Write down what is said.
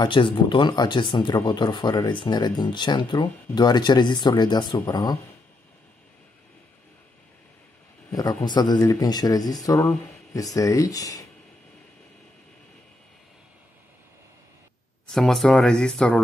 Acest buton, acest întrerupător fără reținere din centru, deoarece rezistorul e deasupra. Iar acum să dezlipim și rezistorul, este aici. Să măsurăm rezistorul.